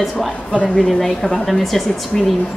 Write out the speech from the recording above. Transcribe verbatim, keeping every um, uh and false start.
That's what, what I really like about them. It's just it's really